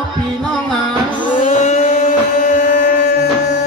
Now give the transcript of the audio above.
ꞌpi ꞌnọng à.